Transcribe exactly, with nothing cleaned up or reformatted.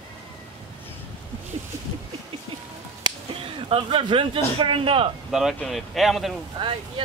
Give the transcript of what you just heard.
আপনার frame change করেন না। দাঁড়াও একটা মিনিট। এই আমাদের।